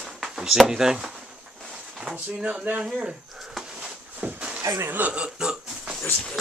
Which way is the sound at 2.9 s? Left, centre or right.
Centre.